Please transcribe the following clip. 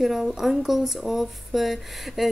Angles of.